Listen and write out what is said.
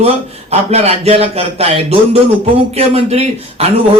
आपल्या राज्याला करताय. दोन दोन उपमुख्यमंत्री अनुभव.